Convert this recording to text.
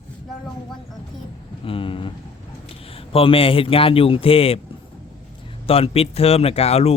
ລາວລົງວັນອາທິດ. ພໍ່แม่เฮ็ดงานอยู่กรุงเทพ ตอนปิดเทอมน่ะก็เอาลูก